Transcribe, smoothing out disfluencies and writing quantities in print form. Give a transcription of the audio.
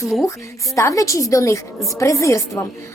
Слуг, ставлячись до них з презирством.